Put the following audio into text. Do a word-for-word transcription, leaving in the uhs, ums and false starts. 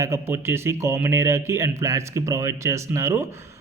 Backup వచ్చేసి common ఏరియాకి and ఫ్లాట్స్కి provide చేస్తున్నారు.